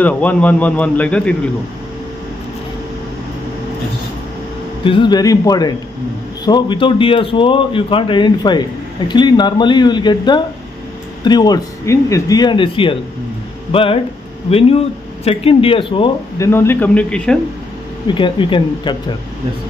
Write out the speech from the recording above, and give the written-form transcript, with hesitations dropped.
1 1 1 1, like that it will go. Yes. This is very important. So without DSO you can't identify. Actually normally you will get the 3 volts in SDA and SCL. But when you check in DSO, then only communication we can capture. Yes.